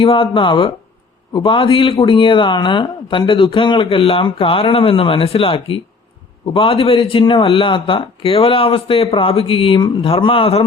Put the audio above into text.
ജീവാത്മാവ് ഉപാധിയിൽ കുടുങ്ങിയതാണ് തന്റെ ദുഃഖങ്ങൾക്കെല്ലാം കാരണമെന്ന് മനസ്സിലാക്കി ഉപാധി പരിച്ഛിന്നമല്ലാത്ത കേവലാവസ്ഥയെ പ്രാപിക്കുകയും ധർമ്മ അധർമ്മ.